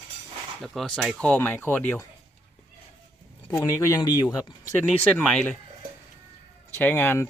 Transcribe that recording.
แล้วก็ใส่ข้อใหม่ข้อเดียว พวกนี้ก็ยังดีอยู่ครับ เส้นนี้เส้นใหม่เลย ใช้งาน